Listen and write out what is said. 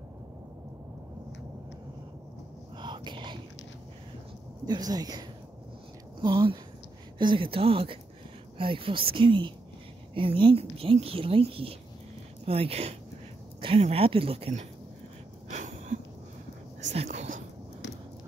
Okay. It was like long. It was like a dog, but like real skinny and yanky, lanky, but like kind of rapid looking. That's not cool.